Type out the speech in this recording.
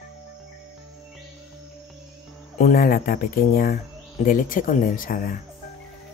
Una lata pequeña de leche condensada.